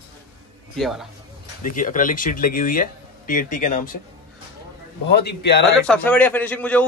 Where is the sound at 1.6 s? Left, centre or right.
Left.